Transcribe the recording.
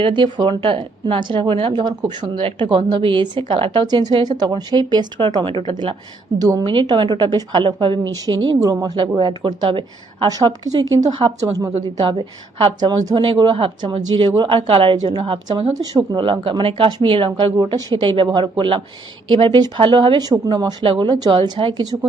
এটা দিয়ে ফোড়নটা নাড়াচাড়া করে নিলাম। যখন খুব সুন্দর একটা গন্ধ বেরিয়েছে, কালারটাও চেঞ্জ হয়ে গেছে, তখন সেই পেস্ট করা টমেটোটা দিলাম। 2 মিনিট টমেটোটা বেশ ভালোভাবে মিশিয়ে নিয়ে গুঁড়ো মশলাগুলো অ্যাড করতে হবে। আর সব কিছুই কিন্তু হাফ চামচ মতো দিতে হবে। হাফ চামচ ধনে গুঁড়ো, হাফ চামচ জিরে গুঁড়ো, আর কালারের জন্য হাফ চামচ হচ্ছে শুকনো লঙ্কা, মানে কাশ্মীরি লঙ্কার গুঁড়োটা, সেটাই ব্যবহার করলাম। এবার বেশ ভালোভাবে শুকনো মশলাগুলো জল ছাড়া কিছুক্ষণ।